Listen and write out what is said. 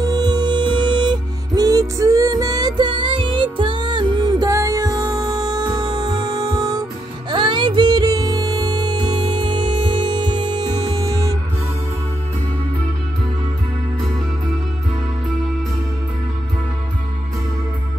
見つめていたんだよ。 I believe.